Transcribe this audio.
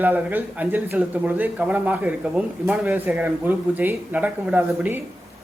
அஞ்சலி செலுத்தும் பொழுது கவனமாக இருக்கவும். இமானுவேல் சேகரன் குரு பூஜை நடக்க விடாதபடி.